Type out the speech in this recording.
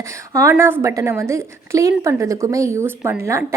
On off பட்டனை வந்து clean பண்ணுறதுக்குமே use பண்ணலாம்.